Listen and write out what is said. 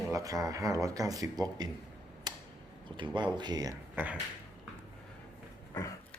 ราคา 590 walk in ก็ถือว่าโอเคอ่ะอ่ะ อ่ะ